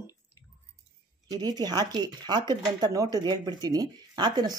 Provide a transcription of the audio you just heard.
ಈ ರೀತಿ ಹಾಕಿದ ನಂತರ ನೋಟದ ಹೇಳ್ಬಿಡ್ತೀನಿ. ಹಾಕಿನ.